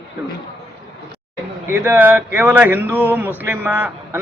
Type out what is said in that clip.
ಇದು ಕೇವಲ ಹಿಂದೂ ಮುಸ್ಲಿಂ.